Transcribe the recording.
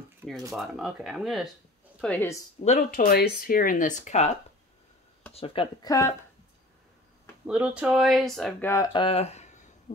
Near the bottom. Okay, I'm going to put his little toys here in this cup. So I've got the cup, little toys. I've got a